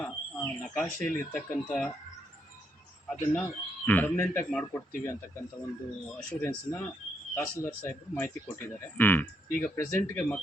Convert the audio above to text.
ನಕಾಶೆಯಲ್ಲಿ ಇರ್ತಕ್ಕಂಥ ಅದನ್ನು ಪರ್ಮನೆಂಟಾಗಿ ಮಾಡಿಕೊಡ್ತೀವಿ ಅಂತಕ್ಕಂಥ ಒಂದು ಅಶೂರೆನ್ಸ್ನ ತಹಸೀಲ್ದಾರ್ ಸಾಹೇಬರು ಮಾಹಿತಿ ಕೊಟ್ಟಿದ್ದಾರೆ. ಈಗ ಪ್ರೆಸೆಂಟ್ಗೆ.